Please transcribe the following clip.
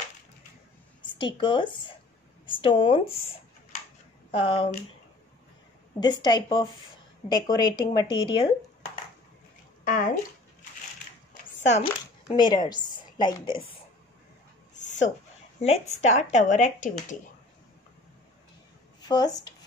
stickers, stones, this type of decorating material and some mirrors like this. So let's start our activity. First,